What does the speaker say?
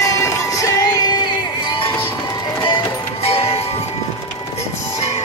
Change.